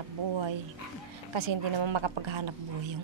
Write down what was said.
Buhay. Kasi hindi naman makapaghanap buhay yung